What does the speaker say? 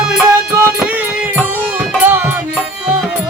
করি উজানি।